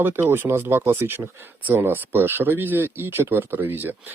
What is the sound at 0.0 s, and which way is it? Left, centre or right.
Speech, right.